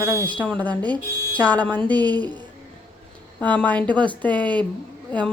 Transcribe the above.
ఇష్టం ఉండదండి. చాలామంది మా ఇంటికి వస్తే.